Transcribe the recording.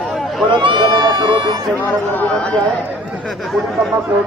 परत निघालेल्या सर्व विनंती आहे, पोलिसांना.